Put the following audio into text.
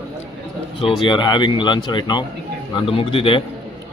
So we are having lunch right now. ನಂದು ಮುಗ್ದಿದೆ.